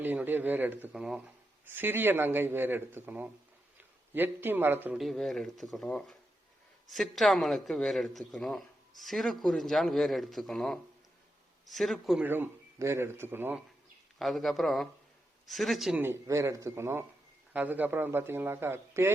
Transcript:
வேர் எடுத்துக்கணும். சிறிய நங்கை வேர் எடுத்துக்கணும். எட்டி மரத்தினுடைய வேர் எடுத்துக்கணும். சிற்றாமனுக்கு வேர் எடுத்துக்கணும். சிறு குறிஞ்சான் வேர் எடுத்துக்கணும். சிறு குமிழும் வேர் எடுத்துக்கணும். அதுக்கப்புறம் சிறு சின்னி வேர் எடுத்துக்கணும். அதுக்கப்புறம் பார்த்தீங்கன்னாக்கா.